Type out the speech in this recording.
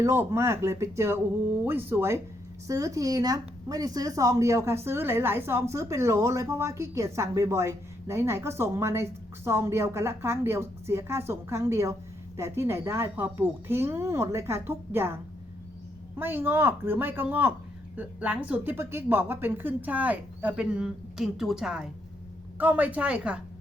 โลภมากเลยไปเจอโอ้โหสวย ซื้อทีนะ ไม่ได้ซื้อซองเดียวค่ะ ซื้อหลาย ๆ ซองซื้อเป็นโหลเลยเพราะว่าขี้เกียจสั่งบ่อยๆ ไหน ๆ ก็ส่งมาในซองเดียวกันละครั้งเดียวเสียค่าส่งครั้งเดียว แต่ที่ไหนได้พอปลูกทิ้งหมดเลยค่ะ ทุกอย่าง ไม่งอกหรือไม่ก็งอก หลังสุดที่ป้ากิ๊กบอกว่าเป็นขึ้นช่ายเป็นกิ่งจูชาย ก็ไม่ใช่ค่ะ